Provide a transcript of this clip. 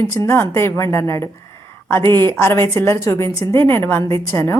చూపించిందో అంతే ఇవ్వండి అన్నాడు. అది 60 చిల్లర చూపించింది, నేను 100 ఇచ్చాను.